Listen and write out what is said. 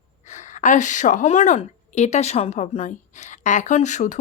আর সহমরণ এটা সম্ভব নয়। এখন শুধু।